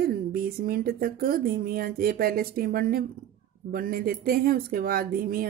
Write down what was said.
20 minute तक धीमी आंच, ये पहले स्टीम बनने देते हैं, उसके बाद धीमी।